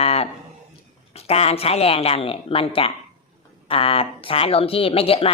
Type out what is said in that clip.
การใช้แรงดันเนี่ยมันจะ ใช้ลมที่ไม่เยอะมาก